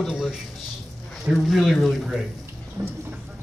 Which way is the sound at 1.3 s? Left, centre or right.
Centre.